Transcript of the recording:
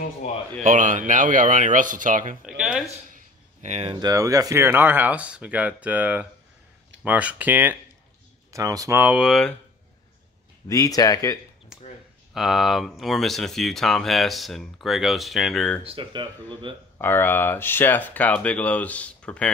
A lot. Yeah, Hold on. Now we got Ronnie Russell talking. Hey guys. And we got here in our house. We got Marshall Kent, Tom Smallwood, the Tackett. That's right. We're missing a few. Tom Hess and Greg Ostrander. Stepped out for a little bit. Our chef, Kyle Bigelow's preparing.